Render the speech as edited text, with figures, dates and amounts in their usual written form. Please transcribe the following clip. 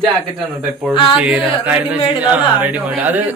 Jacket ആണ് കേട്ടോ എപ്പോഴും ചേരുക. കാര്യം റെഡിമെയ്ഡ് അത്.